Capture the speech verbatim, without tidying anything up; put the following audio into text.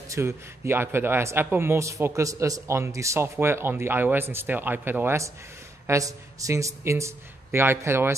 To the iPadOS. Apple most focuses on the software on the iOS instead of iPadOS, as since in the iPadOS.